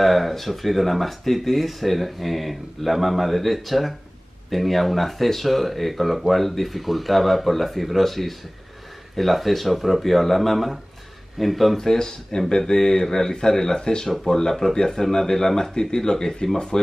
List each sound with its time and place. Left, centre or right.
0.0 s speech: centre
11.7 s a man's voice: centre
14.0 s a man's voice: centre